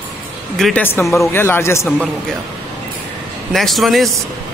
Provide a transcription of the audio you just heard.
Greatest number हो गया, largest number हो गया। Next one is